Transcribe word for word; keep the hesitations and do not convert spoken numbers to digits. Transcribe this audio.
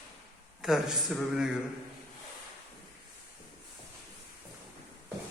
Tercih sebebine göre.